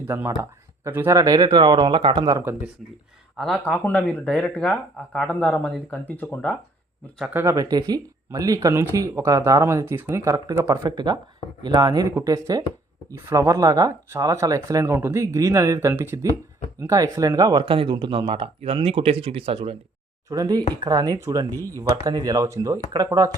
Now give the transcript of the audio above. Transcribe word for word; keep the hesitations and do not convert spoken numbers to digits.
అనమాట. ఇక్కడ చూసారా, డైరెక్ట్గా రావడం వల్ల కాటన్ దారం కనిపిస్తుంది. అలా కాకుండా మీరు డైరెక్ట్గా ఆ కాటన్ దారం అనేది కనిపించకుండా మీరు చక్కగా పెట్టేసి మళ్ళీ ఇక్కడ నుంచి ఒక దారం అనేది తీసుకుని కరెక్ట్గా పర్ఫెక్ట్గా ఇలా అనేది కుట్టేస్తే ఈ ఫ్లవర్ లాగా చాలా చాలా ఎక్సలెంట్గా ఉంటుంది. గ్రీన్ అనేది కనిపించింది, ఇంకా ఎక్సలెంట్గా వర్క్ అనేది ఉంటుంది అనమాట. ఇదన్నీ కుట్టేసి చూపిస్తా చూడండి. చూడండి ఇక్కడ అనేది చూడండి ఈ వర్క్ అనేది ఎలా వచ్చిందో. ఇక్కడ కూడా.